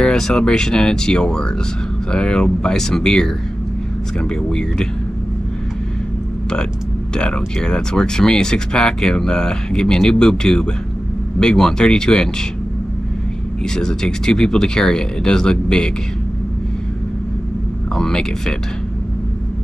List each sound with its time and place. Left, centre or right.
0.0 s speech: centre
4.3 s speech: centre
7.2 s speech: centre
13.7 s speech: centre
17.9 s speech: centre